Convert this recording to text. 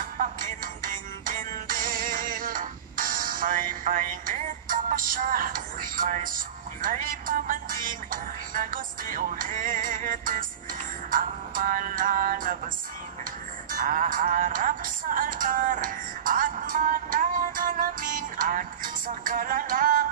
Pakendeng-kendeng. May paineta pa siya, may suklay pa man din, nagos de ojetes ang palalabasin. Haharap sa altar at mananalamin at sa kalalaki.